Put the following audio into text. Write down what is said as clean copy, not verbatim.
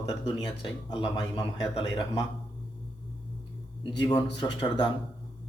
দুনিয়া চাই, আল্লামা ইমাম হায়াত আলাই রাহমা। জীবন স্রষ্টার দান।